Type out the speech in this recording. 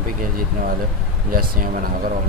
Games जीतने वाले जर्सियाँ बनाकर।